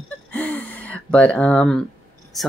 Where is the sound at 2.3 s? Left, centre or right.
Centre.